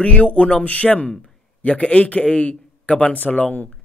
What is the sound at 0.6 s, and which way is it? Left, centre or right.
Speech, left.